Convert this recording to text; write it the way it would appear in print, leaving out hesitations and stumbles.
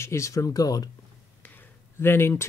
is from God. Then in